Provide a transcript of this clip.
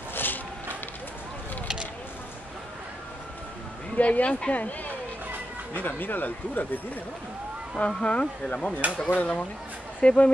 ¿Y allá qué hay? Mira, mira la altura que tiene, ¿no? Ajá. De la momia, ¿no? ¿Te acuerdas de la momia? Sí, pues.